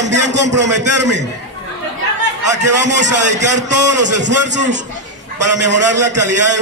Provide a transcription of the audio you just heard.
También comprometerme a que vamos a dedicar todos los esfuerzos para mejorar la calidad de